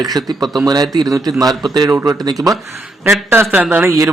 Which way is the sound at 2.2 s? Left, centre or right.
Right.